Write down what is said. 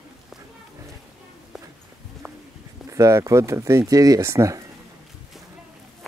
Так, вот это интересно.